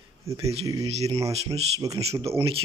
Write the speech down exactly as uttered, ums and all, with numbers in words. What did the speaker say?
I P C yüz yirmi açmış. Bakın şurada on iki.